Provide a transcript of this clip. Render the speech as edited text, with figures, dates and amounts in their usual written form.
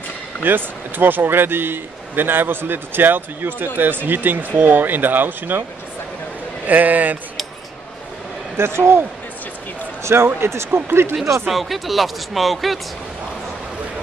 Yes, it was already when I was a little child, we used it as heating for in the house, you know. And that's all. So it is completely nothing. Smoke it, I love to smoke it.